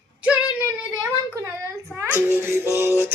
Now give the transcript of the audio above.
చూడు, నేను ఇదేమనుకున్నా తెలుసా?